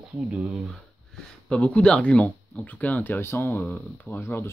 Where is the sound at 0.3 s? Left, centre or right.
Centre.